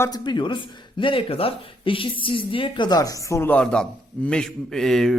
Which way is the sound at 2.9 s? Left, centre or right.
Left.